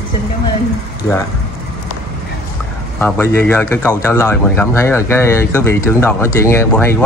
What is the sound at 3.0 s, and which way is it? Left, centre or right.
Speech, centre.